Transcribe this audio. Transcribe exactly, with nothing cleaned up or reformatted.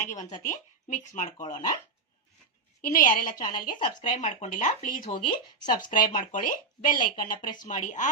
ಒಂದ್ಸತಿ ಮಿಕ್ಸ್ ಮಾಡ್ಕೊಳ್ಳೋಣ. ಇನ್ನು ಯಾರೆಲ್ಲ ಚಾನಲ್ಗೆ ಸಬ್ಸ್ಕ್ರೈಬ್ ಮಾಡ್ಕೊಂಡಿಲ್ಲ, ಪ್ಲೀಸ್ ಹೋಗಿ ಸಬ್ಸ್ಕ್ರೈಬ್ ಮಾಡ್ಕೊಳ್ಳಿ. ಬೆಲ್ ಐಕನ್ನ ಪ್ರೆಸ್ ಮಾಡಿ.